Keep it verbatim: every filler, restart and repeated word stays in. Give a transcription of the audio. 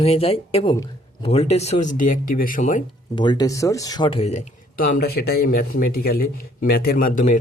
হয়ে যায় এবং ভোল্টেজ সোর্স ডিঅ্যাক্টিভের সময় voltage source short হয়ে যায়। তো আমরা সেটাই ম্যাথমেটিক্যালি ম্যাথের মাধ্যমে।